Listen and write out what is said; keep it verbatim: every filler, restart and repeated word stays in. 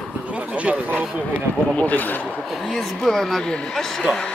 Що случилось? Її збили на велику.